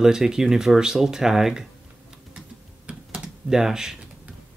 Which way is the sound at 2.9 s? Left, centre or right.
Right.